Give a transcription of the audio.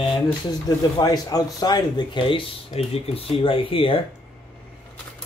And this is the device outside of the case, as you can see right here.